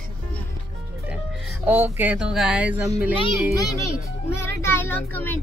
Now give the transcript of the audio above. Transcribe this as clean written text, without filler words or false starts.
Okay तो guys अब मिलेंगे। नहीं, मेरा डायलॉग कमेंट।